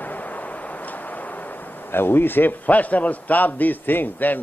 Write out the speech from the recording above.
And we say, first of all, stop these things, then